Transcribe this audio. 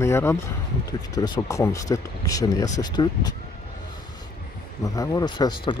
Hon tyckte det såg konstigt och kinesiskt ut. Men här var det fest och